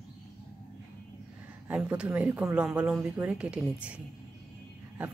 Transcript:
আমি প্রথমে এরকম লম্বা লম্বি করে কেটে নিচ্ছি।